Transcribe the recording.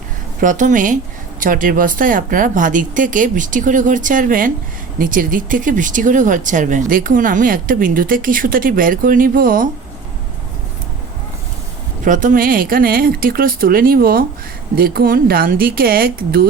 প্রথমে চটের বস্তায় আপনারা বাঁ দিক থেকে 20টি করে ঘর ছাড়বেন, নিচের দিক থেকে 20টি করে ঘর ছাড়বেন। দেখুন আমি একটা বিন্দু থেকে সুতাটি বের করে নিব। প্রথমে এখানে একটি ক্রস তুলে নিব। দেখুন ডান দিকে 1, 2।